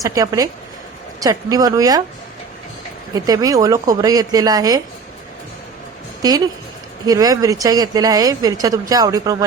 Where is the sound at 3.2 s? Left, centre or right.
Centre.